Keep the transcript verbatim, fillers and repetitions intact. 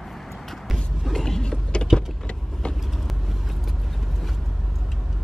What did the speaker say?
Okay.